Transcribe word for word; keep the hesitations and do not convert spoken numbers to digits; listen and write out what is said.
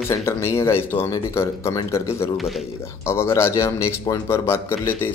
Centre नहीं है guys, तो हमें भी कर, कमेंट करके ज़रूर बताइएगा। अब अगर आज हम नेक्स्ट पॉइंट पर बात कर लेते हैं।